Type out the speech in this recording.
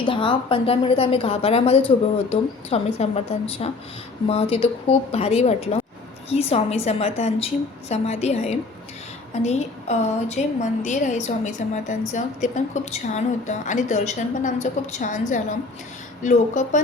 10-15 minute आम्ही गाभाऱ्यामध्येच उभे होतो स्वामी समर्थांच्या. मग तिथं खूप भारी वाटलं. ही स्वामी समर्थांची समाधी आहे आणि जे मंदिर आहे स्वामी समर्थांचं ते पण खूप छान होतं आणि दर्शन पण आमचं खूप छान झालं. लोकं पण.